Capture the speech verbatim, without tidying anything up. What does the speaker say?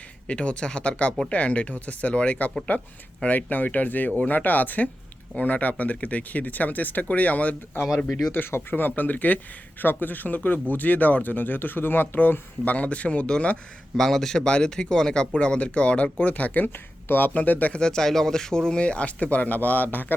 এটা হচ্ছে হাতার কাপড়টা অ্যান্ড এটা হচ্ছে সালোয়ারের কাপড়টা। রাইট now এটার যে ওড়নাটা আছে, ওড়নাটা আপনাদেরকে দেখিয়ে দিচ্ছি। আমি চেষ্টা করি আমাদের আমার ভিডিওতে সবসময় আপনাদেরকে সব কিছু সুন্দর করে বুঝিয়ে দেওয়ার জন্য, যেহেতু শুধুমাত্র বাংলাদেশের মধ্যেও না, বাংলাদেশের বাইরে থেকেও অনেক আপুরা আমাদেরকে অর্ডার করে থাকেন। তো আপনাদের দেখা যায় চাইলেও আমাদের শোরুমে আসতে পারে না বা ঢাকার।